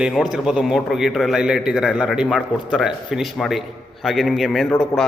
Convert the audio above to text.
ನೋಡ್ತಿರ್ಬೋದು, ಮೋಟ್ರು ಗೀಟ್ರು ಎಲ್ಲ ಇಲ್ಲೇ ಇಟ್ಟಿದ್ದಾರೆ. ಎಲ್ಲ ರೆಡಿ ಮಾಡಿ ಕೊಡ್ತಾರೆ ಫಿನಿಶ್ ಮಾಡಿ. ಹಾಗೆ ನಿಮಗೆ ಮೇನ್ ರೋಡು ಕೂಡ.